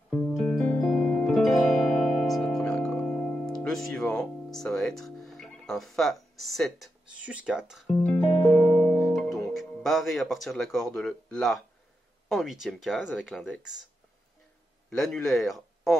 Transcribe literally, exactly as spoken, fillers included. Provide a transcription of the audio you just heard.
C'est notre premier accord. Le suivant, ça va être un Fa sept sus quatre, donc barré à partir de l'accord de La en huitième case avec l'index, l'annulaire en